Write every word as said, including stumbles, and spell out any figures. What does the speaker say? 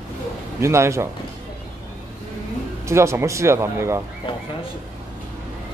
云南省，这叫什么市啊？咱们这个？保山市。